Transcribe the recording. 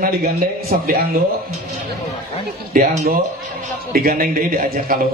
Digandeng sok dianggo, dianggo, digandeng deui diajak kalau.